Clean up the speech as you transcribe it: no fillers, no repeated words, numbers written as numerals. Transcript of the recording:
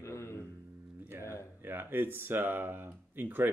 Yeah. It's incredible.